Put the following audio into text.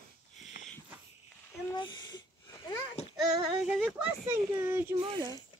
Ça fait quoi 5 jumeaux là?